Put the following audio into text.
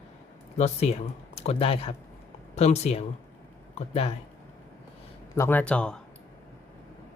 ลดเสียงกดได้ครับ เพิ่มเสียงกดได้ ล็อกหน้าจอ